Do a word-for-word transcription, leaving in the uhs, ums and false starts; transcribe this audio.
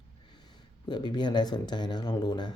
เผื่อพี่ๆท่านใดสนใจนะ ลองดูนะ